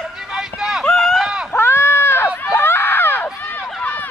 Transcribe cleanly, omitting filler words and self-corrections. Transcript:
קדימה איתה! פס! פס!